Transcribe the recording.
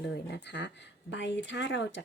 เลยนะคะ ใบถ้าเราจะ